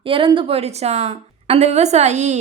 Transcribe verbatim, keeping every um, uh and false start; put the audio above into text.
இறந்து போயிடுச்சாம். அந்த விவசாயி.